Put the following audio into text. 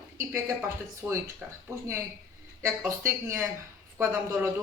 I piekę pasztet w słoiczkach. Później, jak ostygnie, wkładam do lodówki.